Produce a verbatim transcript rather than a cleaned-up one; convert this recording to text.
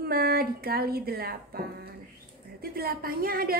lima dikali delapan. Berarti delapannya ada.